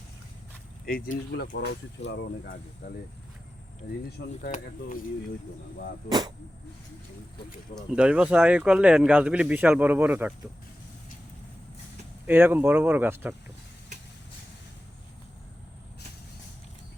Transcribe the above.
এই জিনিসগুলো করা উচিত ছিল আরো অনেক আগে, তাহলে রিলেশনটা এত ইয়ে হইতো না বা এত 10 বছর আগে করলেন গাছগুলি বিশাল বড় বড় থাকতো, এরকম বড় বড় গাছ থাকতো।